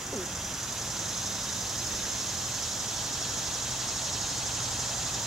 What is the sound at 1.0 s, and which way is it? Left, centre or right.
Vehicle, centre.